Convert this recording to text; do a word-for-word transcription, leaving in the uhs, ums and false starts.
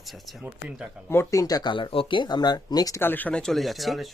আচ্ছা আচ্ছা মোট তিনটা কালার। মোট তিনটা কালার। ওকে, আমরা নেক্সট কালেকশনে চলে যাচ্ছি।